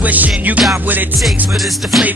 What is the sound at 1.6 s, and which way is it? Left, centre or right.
Music, centre.